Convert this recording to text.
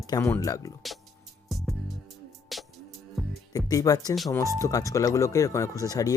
কেমন লাগলো। দেখতেই পাচ্ছেন সমস্ত কাঁচকলাগুলোকে এরকম খোসা ছাড়িয়ে।